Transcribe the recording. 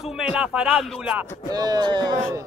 Consume la farándula.